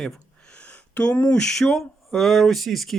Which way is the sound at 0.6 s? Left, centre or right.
Left.